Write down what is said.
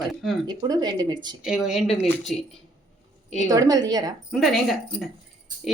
ఇప్పుడు ఎండుమిర్చి. ఇగో ఎండుమిర్చి. ఈ తొడిమెలు తీయరా? ఉండను, ఇంకా ఉండ.